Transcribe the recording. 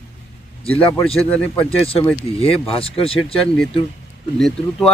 जिल्हा परिषद आणि पंचायत समिती हे भास्कर शेठच्या नेतृत्वा.